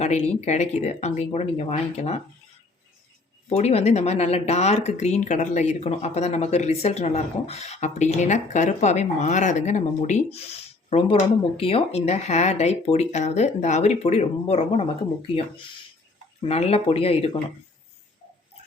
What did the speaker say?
கடையிலையும் கிடைக்கிது, அங்கேயும் கூட நீங்கள் வாங்கிக்கலாம். பொடி வந்து இந்த மாதிரி நல்லா டார்க் க்ரீன் கலரில் இருக்கணும். அப்போ தான் நமக்கு ரிசல்ட் நல்லாயிருக்கும். அப்படி இல்லைன்னா கருப்பாகவே மாறாதுங்க நம்ம முடி. ரொம்ப ரொம்ப முக்கியம் இந்த ஹேர் டை பொடி, அதாவது இந்த அவுரி பொடி ரொம்ப ரொம்ப நமக்கு முக்கியம். நல்ல பொடியாக இருக்கணும்.